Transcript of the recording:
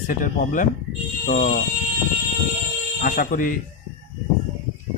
সেটের প্রবলেম। তো আশা করি।